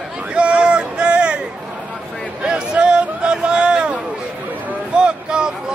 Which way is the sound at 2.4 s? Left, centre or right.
Centre.